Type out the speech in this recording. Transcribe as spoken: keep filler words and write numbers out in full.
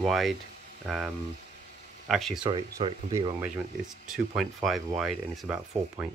Wide. Um, actually, sorry, sorry, completely wrong measurement. It's two point five wide and it's about four point.